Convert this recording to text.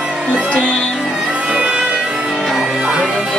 Stand.